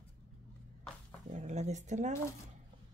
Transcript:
Y ahora la de este lado.